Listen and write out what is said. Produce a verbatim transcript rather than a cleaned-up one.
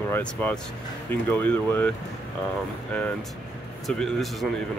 The right spots. You can go either way, um, and to be, this isn't even.